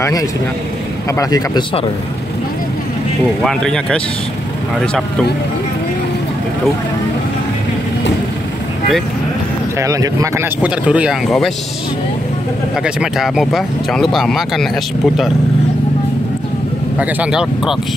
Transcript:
Banyak isinya, apalagi cup besar. Antrinya guys, hari Sabtu itu. Oke, saya lanjut makan es puter dulu yang gowes. Pakai sepeda moba, jangan lupa makan es puter. Pakai sandal Crocs.